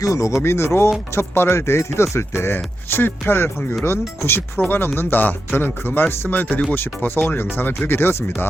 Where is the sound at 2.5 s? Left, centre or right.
Left.